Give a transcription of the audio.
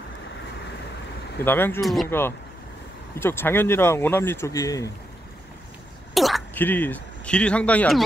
남양주가 이쪽 장현이랑 오남리 쪽이 길이 상당히 안